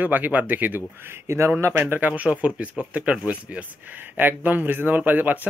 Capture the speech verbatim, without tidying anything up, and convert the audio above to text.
বাকি পার্ট দেখিয়ে দেবো। ইনার ওড়না, প্যান্টের কাপড় সহ ফোর পিস প্রত্যেকটা ড্রেস ভিউয়ার্স একদম রিজনেবল প্রাইসে পাচ্ছেন।